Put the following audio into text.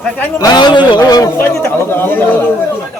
না, না, ওই।